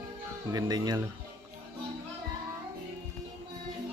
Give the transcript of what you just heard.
Gendengnya loh.